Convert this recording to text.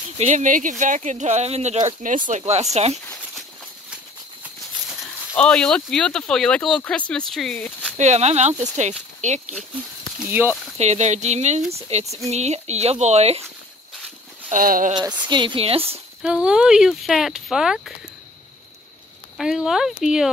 We didn't make it back in time in the darkness like last time. Oh, you look beautiful. You're like a little Christmas tree. But yeah, my mouth just tastes icky. Yuck. Hey there, demons. It's me, your boy. Skinny penis. Hello, you fat fuck. I love you.